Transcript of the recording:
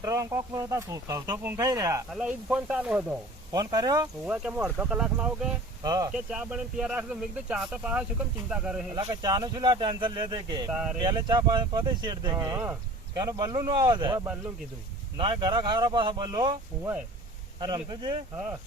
કોક બોલતા ઘઉં તો પૂંખાઈ રહ્યા. એટલે ઈ જ ફોન ચાલુ હતો. ફોન કર્યો? હોવે, કે હું અડધો કલાકમાં આવું કે. કે ચા બને તૈયાર રાખજો. મેં કીધું ચા તો પાછા શું કેમ ચિંતા કરે છે? એટલે કે ચા નું શું લા ટેન્શન લે દે કે. તારે. પેલે ચા પાસે પતે શેઠ દે કે. હા. કેનો બલ્લુ નો આવે છે? હોવે, બલ્લું કીધું. ના, ઘરા ખારા પાછા બલ્લો. હોવે. અરે રમતુજી. હા.